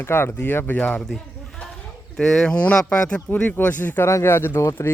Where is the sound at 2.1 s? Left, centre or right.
Centre; by 4.0 s left.